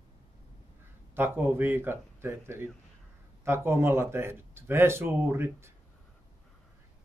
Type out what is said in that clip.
Takoviikatteet, eli takomalla tehdyt vesurit.